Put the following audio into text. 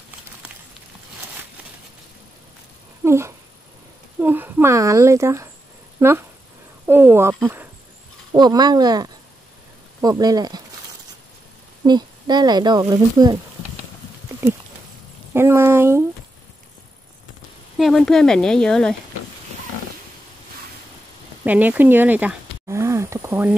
นี่ หมานเลยจ้ะ เนาะ อวบ อวบมากเลยอะ อวบเลยแหละ นี่ได้หลายดอกเลยเพื่อนๆ ดูดิ เห็นไหม เนี่ยเพื่อนๆ แบบนี้เยอะเลย แบบนี้ขึ้นเยอะเลยจ้ะ ทุกคน